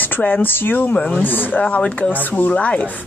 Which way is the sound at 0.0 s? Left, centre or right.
Left.